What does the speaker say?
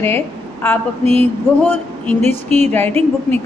आप अपनी गौहर इंग्लिश की राइटिंग बुक।